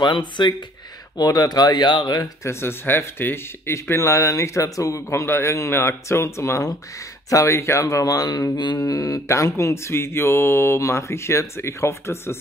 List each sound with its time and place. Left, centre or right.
0.0 s speech: left
1.1 s speech: left
2.4 s speech: left
5.2 s speech: left